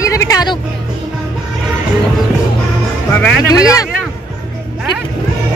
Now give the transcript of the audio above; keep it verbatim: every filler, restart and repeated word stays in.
इधर बिठा दो। मजा आ गया।